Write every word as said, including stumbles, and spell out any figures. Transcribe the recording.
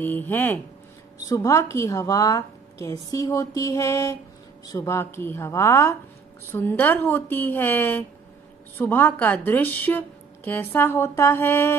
हैं। सुबह की हवा कैसी होती है? सुबह की हवा सुंदर होती है। सुबह का दृश्य कैसा होता है?